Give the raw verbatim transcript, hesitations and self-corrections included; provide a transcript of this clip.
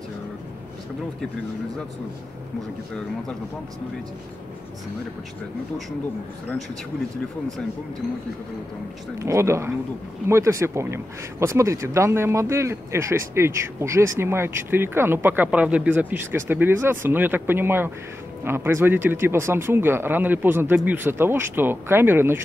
Раскадровки, превизуализацию, можно какие-то монтажный план посмотреть, сценарий почитать. Ну, это очень удобно. То есть раньше эти были телефоны, сами помните, Nokia, которые там читать было О, да. неудобно. Мы это все помним. Вот смотрите, данная модель и шесть эйч уже снимает четыре ка, но пока, правда, без оптической стабилизации, но я так понимаю, производители типа Samsung рано или поздно добьются того, что камеры начнут